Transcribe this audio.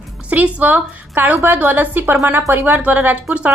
શ્રી સ્વ કાળુભા દોલતસિંહ પરમારના પરિવાર દ્વારા રાજપુર.